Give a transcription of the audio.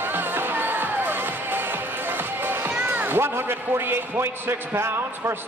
148.6 pounds for